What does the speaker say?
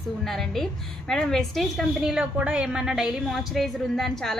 ఉన్నారండి. Madam, wastage కంపెనీలో కూడా ఏమన్నా డైలీ మాయిశ్చరైజర్ ఉందా అని చాలా